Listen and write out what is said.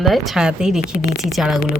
ছায়াতেই রেখে দিয়েছি চারাগুলো।